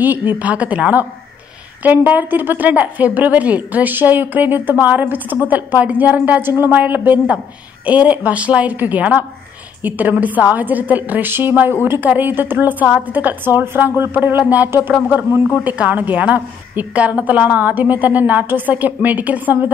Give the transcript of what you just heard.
ഈ വിഭാഗത്തിലാണ്. 2022 ഫെബ്രുവരിയിൽ റഷ്യ യുക്രൈൻ യുദ്ധം ആരംഭിച്ചതു മുതൽ പടിഞ്ഞാറൻ രാജ്യങ്ങളുമായുള്ള ബന്ധം ഏറെ വഷളായിരിക്കുകയാണ്. ഇത്തരമൊരു സാഹചര്യത്തിൽ റഷ്യയുമായി ഒരു കരയുദ്ധത്തിനുള്ള സാധ്യതകൾ സോൾഫ്രാങ്ക് ഉൾപ്പെടെയുള്ള നാറ്റോ പ്രമുഖർ മുൻകൂട്ടി കാണുകയാണ്. ഇക്കാരണത്തിലാണ് ആദ്യമേ തന്നെ നാറ്റോ സഖ്യം മെഡിക്കൽ സംവിധാനം.